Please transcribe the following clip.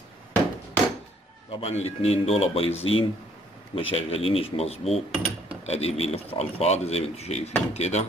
طبعا الاتنين دول بايظين، ما شغالينش مظبوط. ادي بيلف على الفاضي زي ما أنتم شايفين كده.